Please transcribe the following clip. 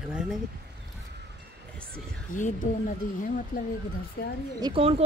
ये दो नदी हैं, मतलब एक उधर से आ रही है। ये कौन कौन?